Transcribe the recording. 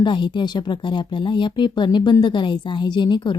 आहे ते अशा प्रकारे आपल्याला या पेपरने बंद करायचं आहे, जेणेकरून.